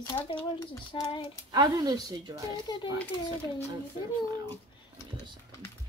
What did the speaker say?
These other ones aside. I'll do the Decidueye. Second, third final. I mean the second.